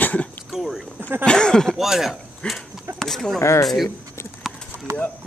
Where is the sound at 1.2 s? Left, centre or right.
Left.